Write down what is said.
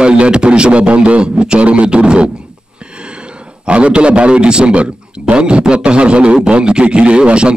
Net পরিষেবা বন্ধ, চরমে দুর্ভোগ। আগরতলা 12 ডিসেম্বর বন্ধ প্রত্যাহার হলেও বন্ধকে ঘিরে অশান্তি।